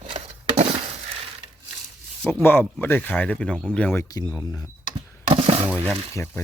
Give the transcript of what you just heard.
บ่ได้ขายเด้อพี่น้อง ผมเลี้ยงไว้กินผมนะครับ เลี้ยงไว้ยามแขกไป